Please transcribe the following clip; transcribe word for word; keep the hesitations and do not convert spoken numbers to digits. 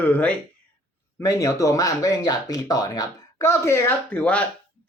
อเฮ้ย ไม่เหนียวตัวมากมันก็ยังอยากตีต่อนะครับ ก็โอเคครับ ถือว่า